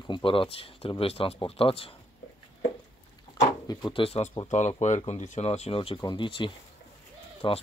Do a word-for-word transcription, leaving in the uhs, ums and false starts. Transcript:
Cumpărați trebuie transportați. Îi puteți transporta la cu aer condiționat și în orice condiții.